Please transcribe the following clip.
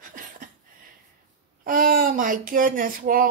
Oh my goodness,